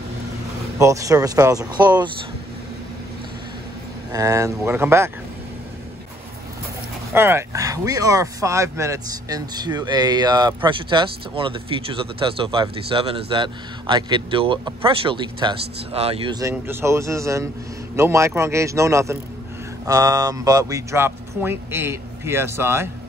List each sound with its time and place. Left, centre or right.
0.7 s speech: centre
4.1 s speech: centre
7.2 s speech: centre